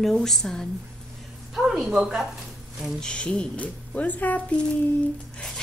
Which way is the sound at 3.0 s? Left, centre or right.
Centre.